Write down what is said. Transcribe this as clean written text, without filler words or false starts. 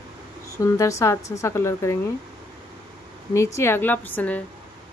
सुंदर सा अच्छा सा कलर करेंगे। नीचे अगला प्रश्न है।